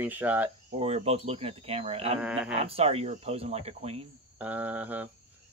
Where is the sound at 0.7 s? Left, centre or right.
Right.